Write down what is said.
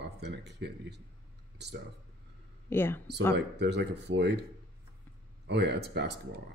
Authentic candy stuff. Yeah. So like there's like a Floyd. Oh yeah, it's basketball.